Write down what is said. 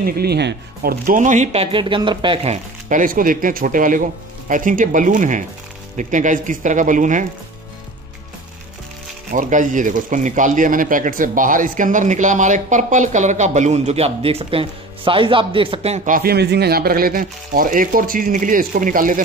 निकली हैं और दोनों ही पैकेट के अंदर पैक हैं। पहले इसको देखते हैं छोटे वाले को। I think ये बलून है, देखते हैं गाइस किस तरह का बलून है। और गाइस ये देखो, इसको निकाल लिया मैंने पैकेट से बाहर। इसके अंदर निकला हमारा एक पर्पल कलर का बलून, जो कि आप देख सकते हैं, साइज आप देख सकते हैं काफी अमेजिंग है। यहाँ पे रख लेते हैं। और एक और चीज निकली है, इसको भी निकाल लेते हैं।